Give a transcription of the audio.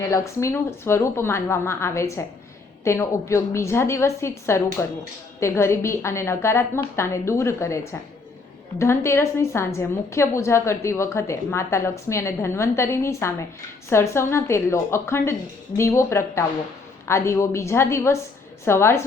લક્ષ્મીનું સ્વરૂપ માનવામાં આવે છે. તેનો ઉપયોગ બીજા દિવસથી જ શરૂ કરવો. તે ગરીબી અને નકારાત્મકતાને દૂર કરે છે. ધનતેરસની સાંજે મુખ્ય પૂજા કરતી વખતે માતા લક્ષ્મી અને ધન્વંતરીની સામે સરસવના તેલનો અખંડ દીવો પ્રગટાવવો. આ દીવો બીજા દિવસ સવાર